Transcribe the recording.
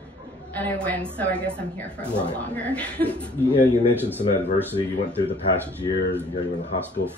And I win, so I guess I'm here for a little longer. Yeah, you mentioned some adversity you went through the past year. You were in the hospital.